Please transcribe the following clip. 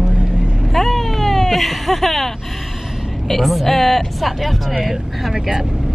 Hey! It's Saturday afternoon, Harrogate.